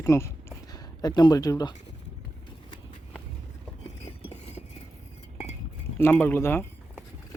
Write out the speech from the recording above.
এক নম্বর এটা নাম্বারগুলো দেখা।